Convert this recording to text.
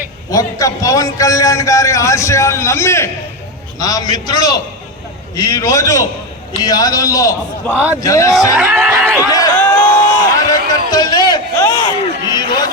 ఒక్క పవన్ కళ్యాణ్ గారి ఆశయాలు నమ్మి నా మిత్రుడు ఈ రోజు ఈ ఆదంలో జనసేన కార్యకర్తల్ని ఈ రోజు.